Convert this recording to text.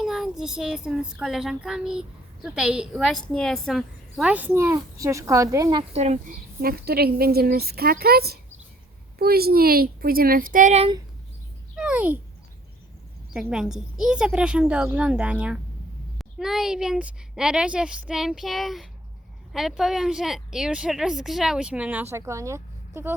Dzisiaj jestem z koleżankami. Tutaj właśnie są przeszkody, na których będziemy skakać. Później pójdziemy w teren. No i tak będzie. I zapraszam do oglądania. No i więc na razie wstępie, ale powiem, że już rozgrzałyśmy nasze konie. Tylko